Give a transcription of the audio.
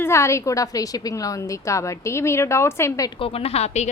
శారీ కూడా ఫ్రీ షిప్పింగ్లో ఉంది కాబట్టి మీరు డౌట్స్ ఏం పెట్టుకోకుండా హ్యాపీగా.